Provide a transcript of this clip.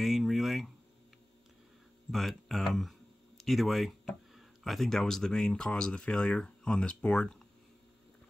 Main relay. But either way, I think that was the main cause of the failure on this board.